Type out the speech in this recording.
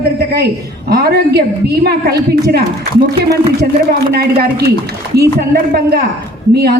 భద్రతకై ఆరోగ్య బీమా కల్పించిన ముఖ్యమంత్రి చంద్రబాబు నాయుడు గారికి ఈ సందర్భంగా మీ.